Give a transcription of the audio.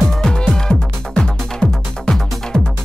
(no speech)